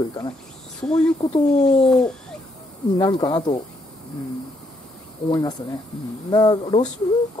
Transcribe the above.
いうかね、そういうことになるかなと、思いますよね。だからロシュフーコ